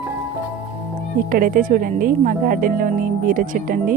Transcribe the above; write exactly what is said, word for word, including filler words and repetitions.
ఇక్కడైతే చూడండి, మా గార్డెన్లోని బీర చెట్టు అండి.